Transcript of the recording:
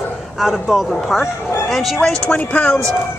out of Baldwin Park, and she weighs 20 pounds.